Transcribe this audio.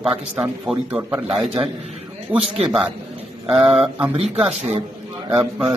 पाकिस्तान फौरी तौर पर लाए जाएं। उसके बाद अमेरिका से।